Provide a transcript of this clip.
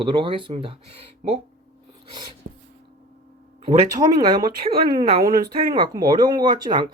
보도록 하겠습니다. 뭐 올해 처음인가요? 뭐 최근 나오는 스타일인 것 같고 뭐 어려운 것 같진 않고.